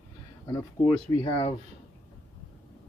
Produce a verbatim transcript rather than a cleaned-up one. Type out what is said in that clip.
And of course we have.